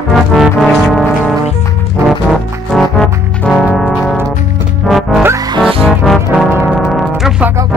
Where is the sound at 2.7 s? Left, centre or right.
Centre.